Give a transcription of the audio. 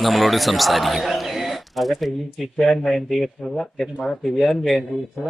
നമ്മളോട് സംസാരിക്കും. മഴ പെയ്യിപ്പിക്കാൻ വേണ്ടിയിട്ടുള്ള, മഴ പെയ്യാൻ വേണ്ടിയിട്ടുള്ള.